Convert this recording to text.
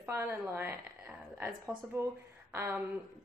Fun and light as possible.